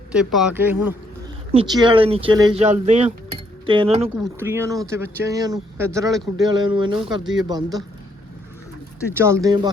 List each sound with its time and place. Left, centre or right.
0.1 s speech: centre
4.1 s speech: centre
9.1 s speech: centre